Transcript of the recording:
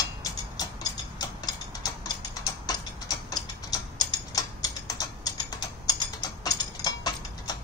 (no speech)